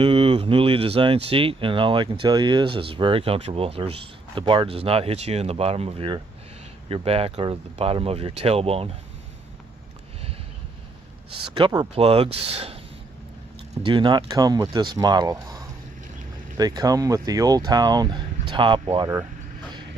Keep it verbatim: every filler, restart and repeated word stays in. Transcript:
New, newly designed seat, and all I can tell you is it's very comfortable. There's the bar does not hit you in the bottom of your your back or the bottom of your tailbone. Scupper plugs do not come with this model. They come with the Old Town Topwater.